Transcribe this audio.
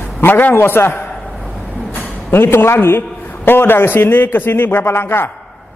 Maka nggak usah ngitung lagi, oh dari sini ke sini berapa langkah.